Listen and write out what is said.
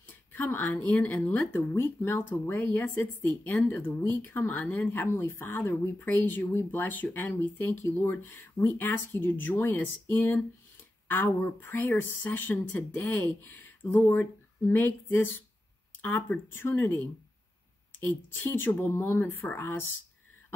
Come on in and let the week melt away. Yes, it's the end of the week. Come on in, Heavenly Father. We praise you, we bless you, and we thank you, Lord. We ask you to join us in our prayer session today. Lord, make this opportunity a teachable moment for us,